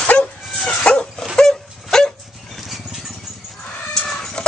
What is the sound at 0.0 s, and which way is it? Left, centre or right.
Dog, left.